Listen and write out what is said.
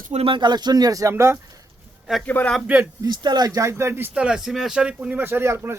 পরিমাণ কালেকশন নিয়ে আসছি আমরা, একেবারে আপডেট। নিচতলায় জাহিদ ভাই, নিচতলায় সিমিয়া শাড়ি, পূর্ণিমা শাড়ি, আলপনা।